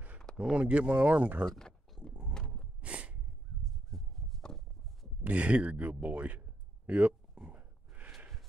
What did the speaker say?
I don't want to get my arm hurt. You're a good boy. Yep.